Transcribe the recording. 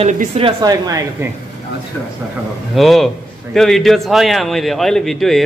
मैले 20 रुपियाँ सहयोगमा आएको थिएँ। हो, त्यो भिडियो छ यहाँ, मैले अहिले भिडियो।